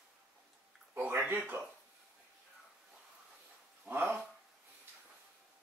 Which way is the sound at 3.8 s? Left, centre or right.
Right.